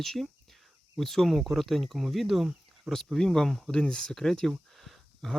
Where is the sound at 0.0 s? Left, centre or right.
Centre.